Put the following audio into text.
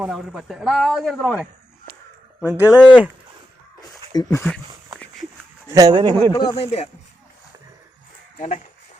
മോനെ, അവിടെ ഒരു പച്ച. എടാ, അത് എടുത്തോ മോനെ. മക്കളെ, വേദന. മക്കള് തന്നതിന്റെയാ. വേണ്ടേ?